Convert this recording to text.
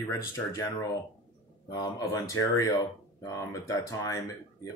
Registrar General of Ontario. At that time, it